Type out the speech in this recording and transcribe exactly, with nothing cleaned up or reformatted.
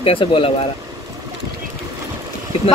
कैसे बोला बारह? कितना?